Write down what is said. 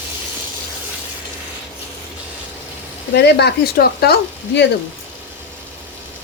এবারে বাকি স্টকটাও দিয়ে দেবো।